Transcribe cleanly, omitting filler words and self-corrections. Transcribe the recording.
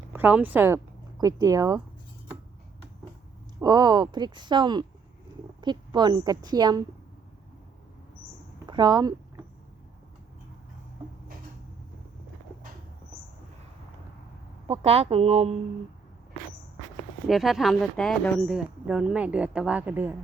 พร้อมเสิร์ฟก๋วยเตี๋ยว โอ้ พริกส้ม พริกป่น กระเทียม พร้อม ป้อก๊าก็งม เดี๋ยวถ้าทำแต๊ๆ โดนเดือด โดนแม่เดือด แต่ว่าก็เดือด